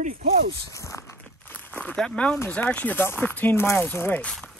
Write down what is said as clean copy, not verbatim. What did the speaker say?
Pretty close, but that mountain is actually about 15 miles away.